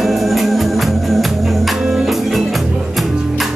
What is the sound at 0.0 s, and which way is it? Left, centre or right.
Music, centre.